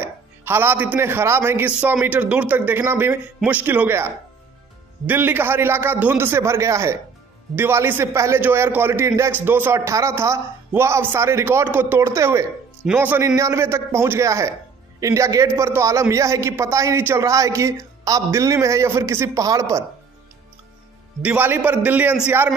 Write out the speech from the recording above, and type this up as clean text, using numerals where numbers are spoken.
हालात इतने खराब हैं कि 100 मीटर दूर तक देखना भी मुश्किल हो गया। दिल्ली का हर इलाका धुंध से भर गया है। दिवाली से पहले जो air quality index 218 था, वह अब सारे रिकॉर्ड को तोड़ते हुए 999 तक पहुंच गया है। इंडिया गेट पर तो आलम यह है कि पता ही नहीं चल रहा है कि आप दिल्ली में हैं या फिर किसी पहाड़ पर। दिवाली पर दिल्ली एनसीआर में।